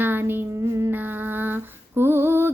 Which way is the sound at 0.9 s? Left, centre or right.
Right.